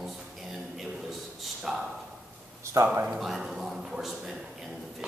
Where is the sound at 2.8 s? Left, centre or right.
Right.